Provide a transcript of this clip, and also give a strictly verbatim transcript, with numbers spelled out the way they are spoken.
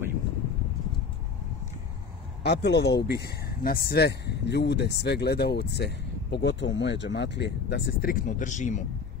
Apelovao bih na sve ljude, sve gledaoce, pogotovo moje džematlije, da se striktno držimo.